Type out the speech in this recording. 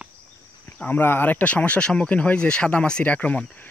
আমরা আরেকটা সমস্যার সম্মুখীন হই যে সাদা মাছির আক্রমণ।